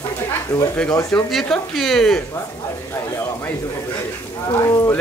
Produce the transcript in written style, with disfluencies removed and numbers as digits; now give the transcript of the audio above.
Eu vou pegar o seu bico aqui. Aí, Léo, ó, mais um pra você.